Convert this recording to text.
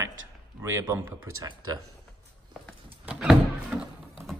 Rear bumper protector.